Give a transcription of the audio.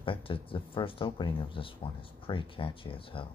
Expected, the first opening of this one is pretty catchy as hell.